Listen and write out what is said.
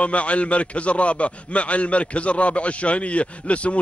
مع المركز الرابع، مع المركز الرابع الشاهينية لسمو.